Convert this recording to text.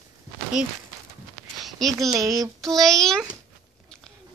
You playing.